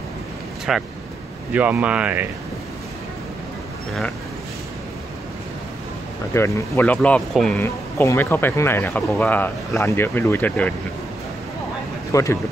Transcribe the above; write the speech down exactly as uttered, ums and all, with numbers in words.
Track Your Mind นะฮะ เดินวนรอบๆคงคงไม่เข้าไปข้างในนะครับ เพราะว่าร้านเยอะไม่รู้จะเดิน ทั่วถึงหรือ